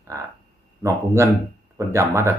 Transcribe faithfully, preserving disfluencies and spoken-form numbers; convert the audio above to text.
อ่า น้องถุงเงินเพิ่นย้ำมา